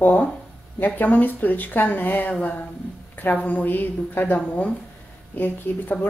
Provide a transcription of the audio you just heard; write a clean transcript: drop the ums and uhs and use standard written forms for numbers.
Pó. E aqui é uma mistura de canela, cravo moído, cardamomo e aqui bicarbonato.